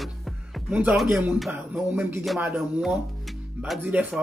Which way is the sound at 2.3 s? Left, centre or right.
Right.